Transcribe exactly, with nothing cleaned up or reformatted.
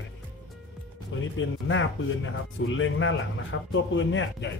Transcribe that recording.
ตัวนี้เป็นหน้าปืนนะครับ ศูนย์เล็งหน้าหลังนะครับ ตัวปืนเนี่ยใหญ่